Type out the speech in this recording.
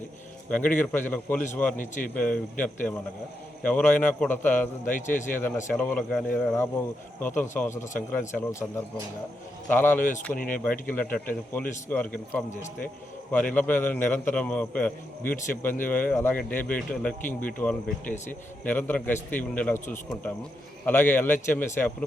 వెంకటగిరి ప్రజలకు పోలీసు వారిని ఇచ్చి విజ్ఞప్తి ఏమనగా, ఎవరైనా కూడా దయచేసి ఏదైనా సెలవులు కానీ రాబో నూతన సంవత్సర సంక్రాంతి సెలవుల సందర్భంగా తాళాలు వేసుకుని బయటికి వెళ్ళేటట్టయితే పోలీసు వారికి ఇన్ఫామ్ చేస్తే వారి ఇళ్ళ మీద నిరంతరం బీట్ సిబ్బంది, అలాగే day beat, lurking beat వాళ్ళని పెట్టేసి నిరంతరం గస్తీ ఉండేలా చూసుకుంటాము. అలాగే LHMS యాప్ను.